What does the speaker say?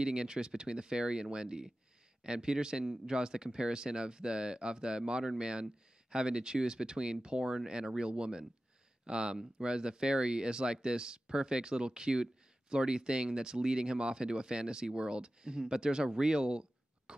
Interest between the fairy and Wendy. And Peterson draws the comparison of the modern man having to choose between porn and a real woman. Whereas the fairy is like this perfect little cute flirty thing that's leading him off into a fantasy world. Mm-hmm. But there's a real